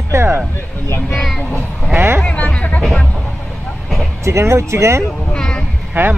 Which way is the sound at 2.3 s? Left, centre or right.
Left.